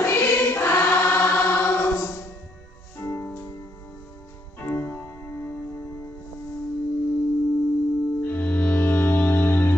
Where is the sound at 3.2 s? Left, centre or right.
Left.